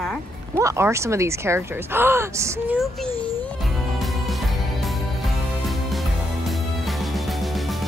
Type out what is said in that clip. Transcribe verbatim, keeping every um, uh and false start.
What are some of these characters? Snoopy!